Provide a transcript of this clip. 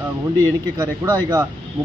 ಹುಂಡಿ ಎಣಿಕೆ ಕಾರ್ಯ ಕೂಡ ಈಗ.